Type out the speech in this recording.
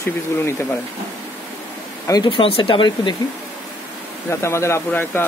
Three পিসগুলো নিতে পারেন। আমি একটু ফ্রন্ট সাইডটা আবার একটু দেখি, যাতে আমাদের আপুরা একটা